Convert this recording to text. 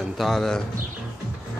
Orientale.